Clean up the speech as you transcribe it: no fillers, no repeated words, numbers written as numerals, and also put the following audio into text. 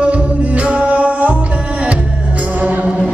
It all down.